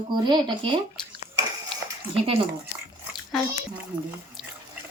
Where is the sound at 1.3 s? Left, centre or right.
Right.